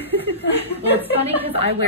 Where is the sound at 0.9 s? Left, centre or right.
Centre.